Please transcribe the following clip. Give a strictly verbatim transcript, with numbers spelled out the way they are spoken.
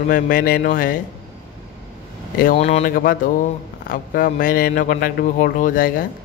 में main NO है, ये ऑन होने के बाद वो आपका main NO contact भी होल्ड हो जाएगा।